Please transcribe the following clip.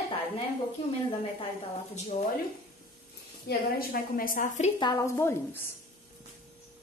Metade, né? Um pouquinho menos da metade da lata de óleo. E agora a gente vai começar a fritar lá os bolinhos.